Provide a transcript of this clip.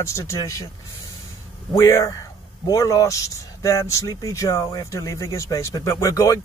Constitution. We're more lost than Sleepy Joe after leaving his basement, but we're going